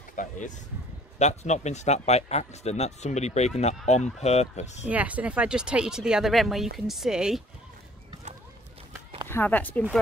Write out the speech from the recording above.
That is. That's not been snapped by accident. That's somebody breaking that on purpose. Yes, and if I just take you to the other end where you can see how that's been broken.